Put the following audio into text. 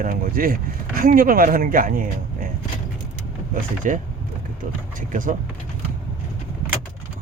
거지 학력을 말하는 게 아니에요. 예. 그래서 이제 이렇게 또 제껴서.